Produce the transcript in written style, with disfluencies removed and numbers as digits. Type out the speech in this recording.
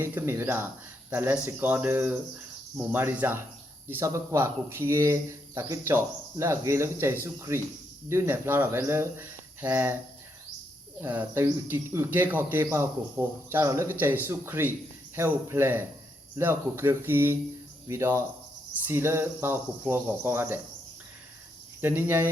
ကမ့ၢ်ဝဲဒၣ် တၢ်လဲၤစ့ၢ်ကီးဒီး မိၢ်မၤရံယၤ, ဒ်သိးပကွၢ်ခိၣ်ခံဂ့ၤ တၢ်ကစီၣ်လၢအဂ့ၤလၢကစၢ်ယ့ၣ်ၡူးခရံာ် ဒုးနဲၣ်ဖျါထီၣ်ဝဲလၢ ဟဲ အုၣ်က့ၤခီၣ်က့ၤပှၤဟီၣ်ခိၣ်ဖိ စးထီၣ်လၢကစၢ်ယ့ၣ်ၡူးခရံာ် ဟဲအိၣ်ဖျဲၣ်လၢဟီၣ်ခိၣ်ချၢဃံ ဝံၤဒီးစံးလၢပှၤဟီၣ်ခိၣ်ဖိအဂီၢ်ကိးဂၤဒဲး. တနံၤညါအ